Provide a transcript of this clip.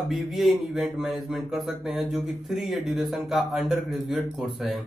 BBA in event management कर सकते हैं, जो कि 3 ईयर ड्यूरेशन का under graduate course है।